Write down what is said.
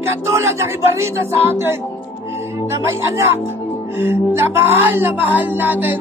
Katulad ng iba rito sa atin na may anak na mahal na mahal natin.